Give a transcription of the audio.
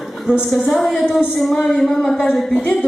Розказала я то все мамі, мама каже, піди до.